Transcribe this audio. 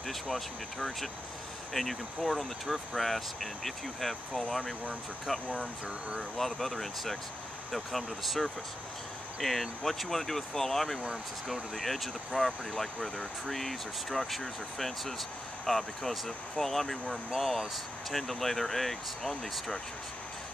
Dishwashing detergent, and you can pour it on the turf grass, and if you have fall armyworms or cutworms or a lot of other insects, they'll come to the surface. And what you want to do with fall armyworms is go to the edge of the property, like where there are trees or structures or fences, because the fall armyworm moths tend to lay their eggs on these structures.